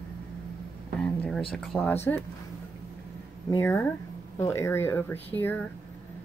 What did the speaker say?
And there is a closet, mirror, little area over here.